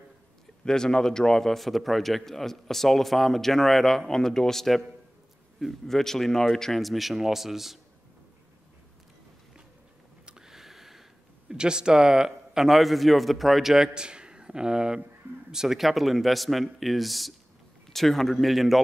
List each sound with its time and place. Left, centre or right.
0.7 s a man's voice: centre
6.8 s a man's voice: centre
10.2 s a sound: right
10.5 s a sound: centre
11.4 s a man's voice: centre
12.6 s a man's voice: centre
13.9 s a man's voice: right; by 18.8 s centre